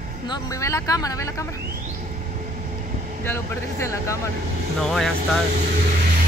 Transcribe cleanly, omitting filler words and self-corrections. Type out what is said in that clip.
No, ve la cámara, ve la cámara. Ya lo perdiste en la cámara. No, ya está.